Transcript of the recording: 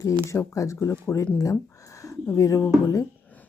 এইসব কাজগুলো করে নিলাম বেরোবো বলে।